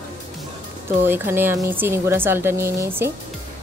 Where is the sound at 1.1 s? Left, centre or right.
Centre.